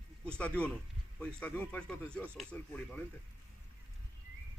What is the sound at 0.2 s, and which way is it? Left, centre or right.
Speech, centre.